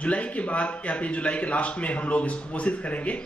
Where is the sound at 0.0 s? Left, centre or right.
Left.